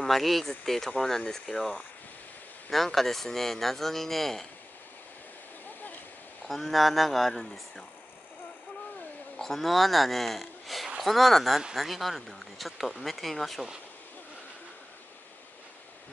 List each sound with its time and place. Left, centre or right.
0.0 s speech: centre
2.7 s speech: centre
6.4 s speech: centre
9.4 s speech: centre